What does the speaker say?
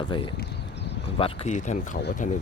ไว้วัดคือท่านเขาว่าท่านได้